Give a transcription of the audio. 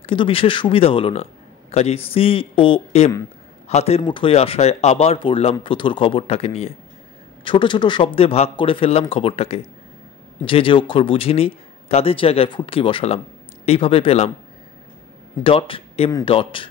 কিন্তু বিশেষ সুবিধা হলো না। কাজেই COM হাতের মুঠোয় আসায় আবার পড়লাম প্রথর খবরটাকে নিয়ে। ছোট ছোট শব্দে ভাগ করে ফেললাম খবরটাকে। যে যে অক্ষর বুঝিনি তাদের জায়গায় ফুটকি বসালাম। এইভাবে পেলাম dot M dot.